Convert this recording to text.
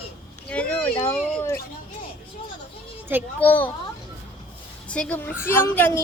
얘도 나올 됐고 지금 수영장이.